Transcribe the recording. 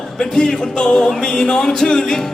เป็นพี่คนโตมีน้องชื่อลิศ